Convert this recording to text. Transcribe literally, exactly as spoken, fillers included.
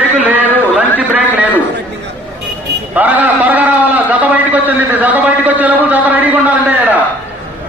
లేదు, lunch break లేదు. త్వరగా త్వరగా రావాలా. జత బయటకు వచ్చింది. జత బయటకు వచ్చే లోపు జత రెడీగా ఉండాలంటే ఈడ.